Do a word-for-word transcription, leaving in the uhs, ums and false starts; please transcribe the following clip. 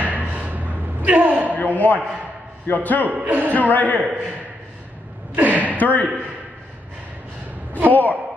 You go one. You go two. Two right here. Three. Four.